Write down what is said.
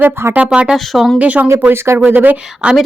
ফাটা পাটা সঙ্গে সঙ্গে পরিষ্কার করে দেবে। আমি।